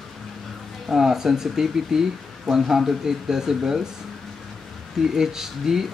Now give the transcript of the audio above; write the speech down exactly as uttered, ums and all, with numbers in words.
Uh, sensitivity one hundred eight decibels. T H D.